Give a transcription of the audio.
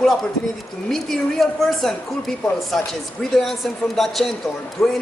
Cool opportunity to meet in real person cool people such as Guido Jansen from Dutchento or Dwayne